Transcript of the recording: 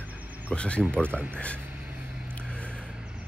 Cosas importantes.